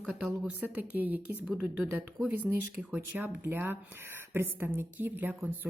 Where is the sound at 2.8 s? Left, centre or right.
Right.